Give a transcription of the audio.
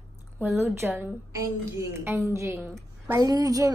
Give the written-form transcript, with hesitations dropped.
Wilujeng. Enjing. Enjing. Wilujeng.